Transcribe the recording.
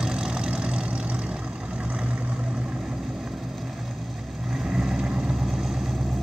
(no speech)